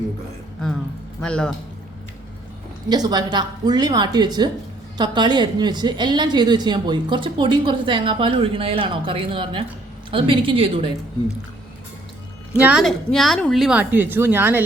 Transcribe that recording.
ആ, നല്ലതാ. എന്റെ സുഭാഷേട്ടാ, ഉള്ളി വാട്ടി വെച്ച് തക്കാളി അരിഞ്ഞു വെച്ച് എല്ലാം ചെയ്തു വെച്ച് ഞാൻ പോയി. കുറച്ച് പൊടിയും കുറച്ച് തേങ്ങാപ്പാലും ഒഴിക്കണതിലാണോ കറി എന്ന് പറഞ്ഞാൽ? അതിപ്പോൾ എനിക്കും ചെയ്തൂടെ? ഞാൻ ഉള്ളി വാട്ടി വെച്ചു, ഞാൻ.